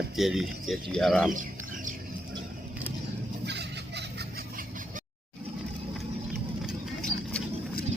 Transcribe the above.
เจดีย์เจติยาราม